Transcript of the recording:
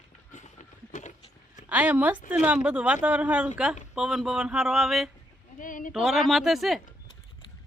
અહીંયા મસ્ત નું આમ બધું વાતાવરણ સારું કા, પવન બવન સારો આવે, ઢોરા માથે છે.